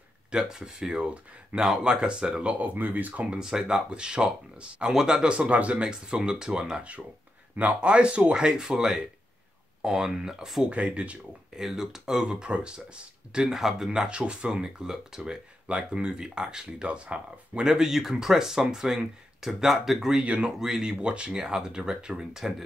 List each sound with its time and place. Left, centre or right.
0.4 s speech: centre
2.6 s speech: right
3.3 s speech: centre
10.7 s speech: right
11.5 s speech: centre
13.5 s speech: centre
17.6 s speech: centre